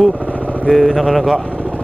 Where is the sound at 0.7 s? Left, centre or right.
Centre.